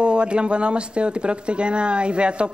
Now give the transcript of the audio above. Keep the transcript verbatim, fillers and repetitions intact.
Αντιλαμβανόμαστε ότι πρόκειται για ένα ιδεατό.